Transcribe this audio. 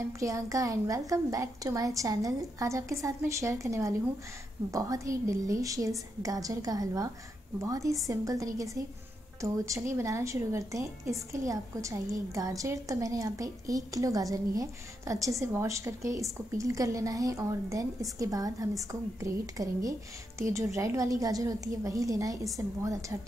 I'm Priyanka and welcome back to my channel. आज आपके साथ मैं शेयर करने वाली हूँ बहुत ही डिलीशियस गाजर का हलवा, बहुत ही सिंपल तरीके से। तो चलिए बनाना शुरू करते हैं। इसके लिए आपको चाहिए गाजर। तो मैंने यहाँ पे 1 किलो गाजर ली है। तो अच्छे से वॉश करके इसको पील कर लेना है और then इसके बाद हम इसको ग्रेट करेंगे। तो ये जो रेड वाली गाजर होती है वही लेना है, इससे बहुत अच्छा।